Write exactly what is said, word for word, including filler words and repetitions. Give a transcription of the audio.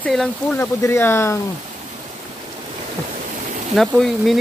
Sa ilang pool na po diri ang na po mini.